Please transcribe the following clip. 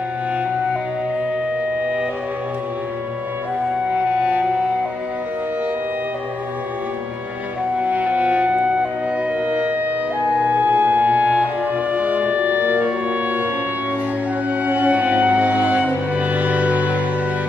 (no speech)